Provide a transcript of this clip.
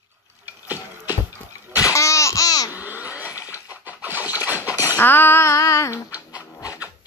I am. Ah.